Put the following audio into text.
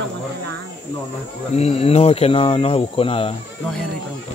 No, no se pudo. No, es que no se buscó nada. No, Henry preguntó.